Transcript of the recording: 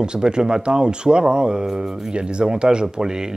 Donc ça peut être le matin ou le soir, hein, il y a des avantages pour les